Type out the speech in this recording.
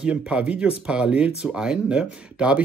Hier ein paar Videos parallel zu ein. Ne? Da habe ich